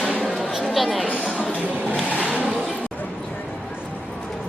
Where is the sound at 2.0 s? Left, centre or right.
Right.